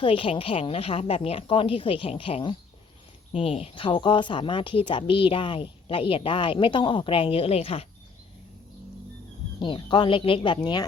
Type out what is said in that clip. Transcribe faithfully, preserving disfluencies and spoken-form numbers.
เคยแข็งๆนะคะ แบบนี้ก้อนที่เคยแข็งๆนี่เขาก็สามารถที่จะบี้ได้ละเอียดได้ไม่ต้องออกแรงเยอะเลยค่ะ เนี่ยก้อนเล็กๆแบบนี้